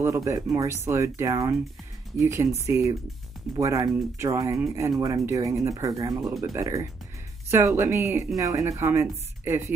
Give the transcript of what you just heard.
A little bit more slowed down, you can see what I'm drawing and what I'm doing in the program a little bit better. So let me know in the comments if you